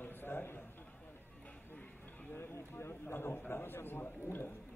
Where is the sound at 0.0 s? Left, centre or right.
Left.